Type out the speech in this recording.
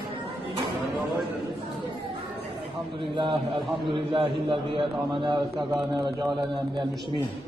Elhamdülillah, elhamdülillahillezî et'amena ve sekâna ve cealena minel müslimin.